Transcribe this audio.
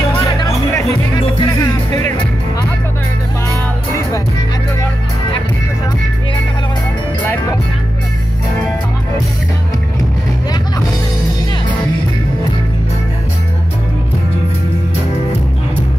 আমি প্রচন্ড বিজি।